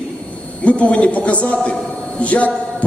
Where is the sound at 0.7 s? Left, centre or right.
Left.